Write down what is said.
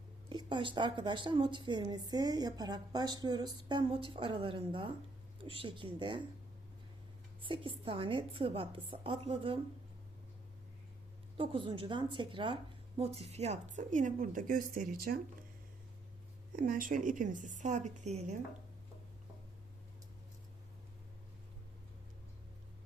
İlk başta arkadaşlar motiflerimizi yaparak başlıyoruz. Ben motif aralarında bu şekilde 8 tane tığ battısı atladım. 9.'dan tekrar motif yaptım. Yine burada göstereceğim. Hemen şöyle ipimizi sabitleyelim.